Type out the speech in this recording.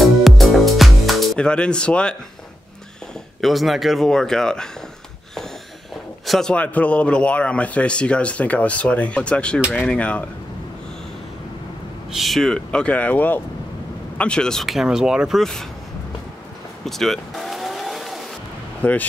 If I didn't sweat, it wasn't that good of a workout. So that's why I put a little bit of water on my face so you guys think I was sweating. It's actually raining out. Shoot. Okay, well, I'm sure this camera's waterproof. Let's do it. There's